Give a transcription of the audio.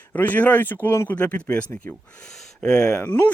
Розіграю цю колонку для підписників. Ну,